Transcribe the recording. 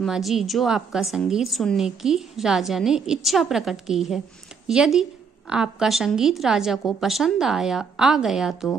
जी, जो आपका संगीत सुनने की राजा ने इच्छा प्रकट की है। यदि आपका संगीत राजा को पसंद आ गया तो।